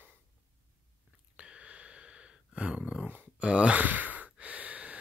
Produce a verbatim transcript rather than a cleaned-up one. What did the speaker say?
I don't know. Uh,